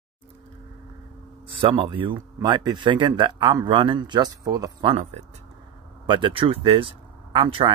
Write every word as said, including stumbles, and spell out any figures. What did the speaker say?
Some of you might be thinking that I'm running just for the fun of it. But the truth is, I'm trying.